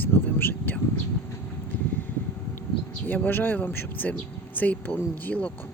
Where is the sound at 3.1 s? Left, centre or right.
Left.